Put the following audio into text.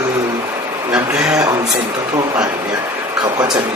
คือน้ำแร่ออนเซ็นทั่วๆไปเนี่ยเขาก็จะมี